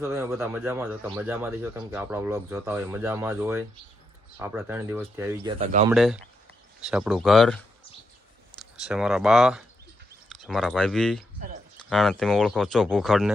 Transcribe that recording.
તો તમે બધા મજામાં છો કે મજામાં છો? કેમ કે આપણા બ્લોગ જોતા હોય મજામાં જ હોય. આપણે 3 દિવસથી આવી ગયા હતા ગામડે. છે આપણું ઘર, છે મારા બા, છે મારા ભાભી. આને તમે ઓળખો છો ભૂખડને.